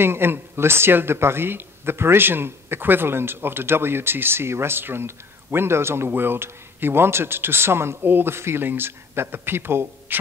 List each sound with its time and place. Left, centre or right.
0.0 s speech: right